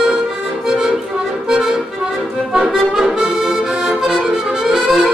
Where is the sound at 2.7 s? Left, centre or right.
Centre.